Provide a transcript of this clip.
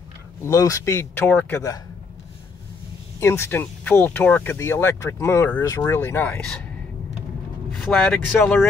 Low speed torque of the instant full torque of the electric motor is really nice. Flat acceleration.